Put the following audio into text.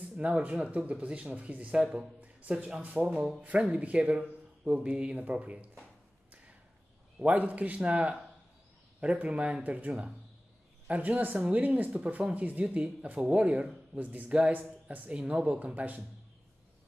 Now Arjuna took the position of his disciple, such informal, friendly behavior will be inappropriate. Why did Krishna reprimand Arjuna? Arjuna's unwillingness to perform his duty of a warrior was disguised as a noble compassion.